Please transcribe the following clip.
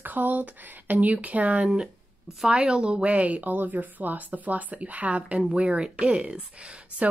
Called, and you can file away all of your floss, the floss that you have and where it is. So